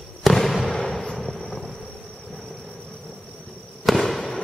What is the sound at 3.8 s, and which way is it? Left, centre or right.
Fireworks, centre.